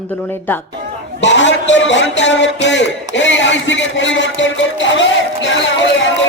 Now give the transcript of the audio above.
আন্দোলনের ডাক। 72 ঘন্টার মধ্যে এই আইসিকে পরিবর্তন করতে হবে, নাহলে আমাদের আন্দোলন।